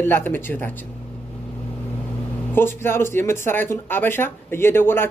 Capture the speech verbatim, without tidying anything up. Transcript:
የላትም እህታችን። ሆስፒታል ውስጥ የምትሰራይቱን አበሻ እየደወላችሁ።